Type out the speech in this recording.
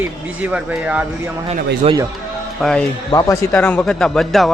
બીજી વાર ભાઈ આ વિડીયોમાં છે ને ભાઈ જોઈ લો ભાઈ, બાપા સીતારામ વખતના બધા.